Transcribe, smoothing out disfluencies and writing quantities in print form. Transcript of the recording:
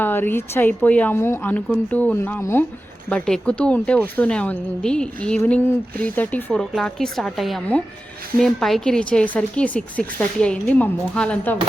Reach అయిపోయాము అనుకుంటూ ఉన్నాము, బట్ ఎక్కుతూ ఉంటే వస్తూనే ఉంది. ఈవినింగ్ 3:30 4 ఓ క్లాక్కి స్టార్ట్ అయ్యాము. మేము పైకి రీచ్ అయ్యేసరికి 6, 6:30 అయింది. మా మొహాలంతా.